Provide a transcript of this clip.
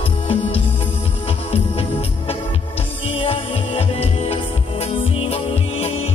Ya la ves, sigo.